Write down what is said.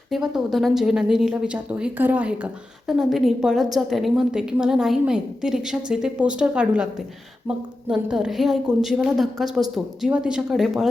तेव्हा तो धनंजय नंदिनीला विचारतो, हे खरं आहे का? तर नंदिनी पळत जाते आणि म्हणते की मला नाही माहीत. ती रिक्षाचे ते पोस्टर काढू लागते. मग नंतर हे ऐकून जीवाला धक्काच बसतो. जीवा तिच्याकडे पळत.